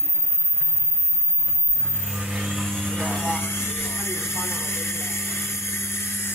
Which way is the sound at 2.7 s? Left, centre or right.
Centre.